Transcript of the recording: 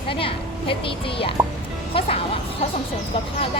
แล้วเนี่ย HGG อ่ะ ข้อ3อ่ะเขาส่งเสริมสุขภาพ